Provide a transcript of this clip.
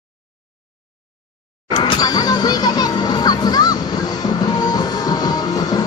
花の食い風発動。